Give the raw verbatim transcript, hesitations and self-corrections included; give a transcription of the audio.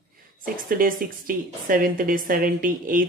Sixth day sixty, seventh day seventy, eighth.